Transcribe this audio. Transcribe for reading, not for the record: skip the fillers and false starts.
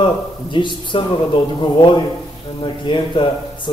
DHCP сървъра да отговори на клиента.